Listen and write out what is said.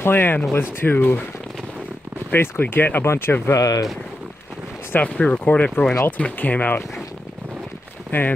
Plan was to basically get a bunch of stuff pre-recorded for when Ultimate came out. And